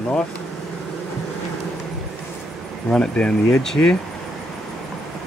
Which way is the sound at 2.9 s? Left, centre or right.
Centre.